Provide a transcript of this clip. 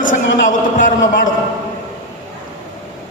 ಸಂಘವನ್ನು ಅವತ್ತು ಪ್ರಾರಂಭ ಮಾಡಿದ್ರು.